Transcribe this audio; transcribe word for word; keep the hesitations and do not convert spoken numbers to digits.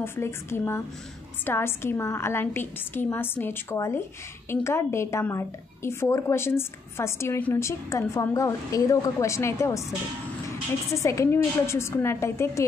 Snowflake schema, star schema అలాంటి schemas నేర్చుకోవాలి. ఇంకా డేటా మార్ట్. ఈ four questions first unit నుంచి కన్ఫామ్గా ఏదో ఒక క్వశ్చన్ అయితే వస్తుంది. నెక్స్ట్ సెకండ్ యూనిట్లో చూసుకున్నట్టయితే కే.